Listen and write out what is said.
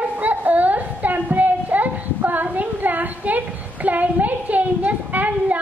The Earth's temperature, causing drastic climate changes and